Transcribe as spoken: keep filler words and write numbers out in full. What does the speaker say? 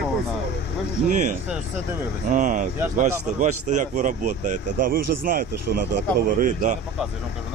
Ви ж Ні. все, все дивилися. А, Я ж на камеру бачите, бачите, як ви працюєте. Да, ви вже знаєте, що треба На камеру говорити. Да. Не показую, я вам кажу.